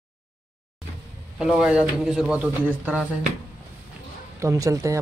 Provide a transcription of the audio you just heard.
Hello guys, आज दिन की शुरुआत होती है इस तरह से। तो हम चलते हैं।